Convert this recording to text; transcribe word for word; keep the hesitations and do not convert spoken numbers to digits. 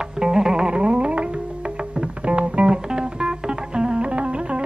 (no speech)